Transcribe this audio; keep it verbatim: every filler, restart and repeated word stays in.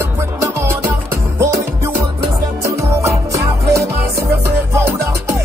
With my order, boy, the whole place get to know. Can't play my secret powder.